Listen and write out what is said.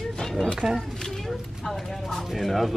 Okay. And I was